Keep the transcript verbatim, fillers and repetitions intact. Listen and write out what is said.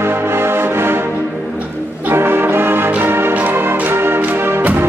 (no speech)